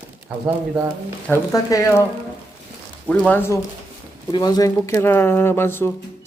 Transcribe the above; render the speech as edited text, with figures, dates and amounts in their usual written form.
감사합니다. 잘 부탁해요. 우리 만수, 우리 만수 행복해라, 만수.